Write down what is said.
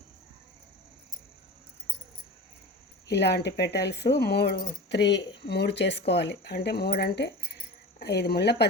ఇలాంటి పెటల్స్ 3 చేసుకోవాలి. అంటే 3 అంటే 5 ముళ్ళ.